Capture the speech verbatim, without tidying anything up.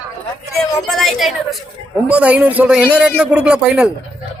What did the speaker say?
இது ஒன்பதாயிரத்தி ஐநூறு. ஒன்பது ஐநூறு சொல்றேன். என்ன ரேட்ல கொடுக்கல ஃபைனல்?